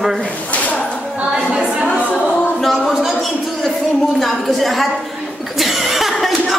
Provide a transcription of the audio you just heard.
No, I was not into the full mood now because I had. Because,